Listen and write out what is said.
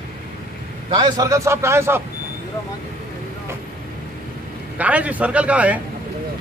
कहाँ है सर्कल साहब, कहाँ है साहब, कहाँ है जी सर्कल, कहाँ है?